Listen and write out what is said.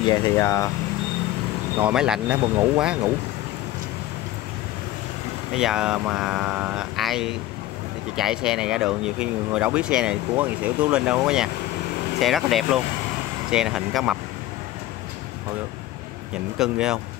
Về thì ngồi máy lạnh nó buồn ngủ quá ngủ. Bây giờ mà ai chạy xe này ra đường nhiều khi người đâu biết xe này của nghệ sĩ Tú Linh đâu cả nhà. Xe rất là đẹp luôn. Xe này hình cá mập. Nhìn cưng ghê không?